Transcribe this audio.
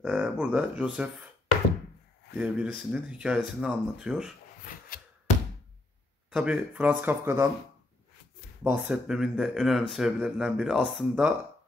Burada Joseph diye birisinin hikayesini anlatıyor. Tabii Franz Kafka'dan bahsetmemin de en önemli sebeplerinden biri aslında.